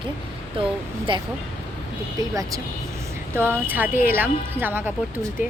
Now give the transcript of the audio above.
তো দেখো, দেখতেই পাচ্ছ। তো ছাদে এলাম জামা কাপড় তুলতে।